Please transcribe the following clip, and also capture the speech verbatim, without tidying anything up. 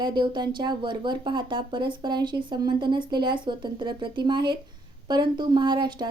देवतांच्या वरवर पाहता परस्परांशी संबंध नसलेल्या स्वतंत्र प्रतिमा आहेत. परंतु महाराष्ट्रात.